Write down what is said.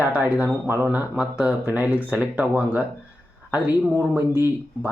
ಆಟ ಆಡಿದಾನು ಮಲೋನ ಮತ್ತು ಫಿನೈಲಿಗೆ ಸೆಲೆಕ್ಟ್ ಆಗುವಂಗೆ. ಆದ್ರೆ ಈ ಮೂರು ಮಂದಿ.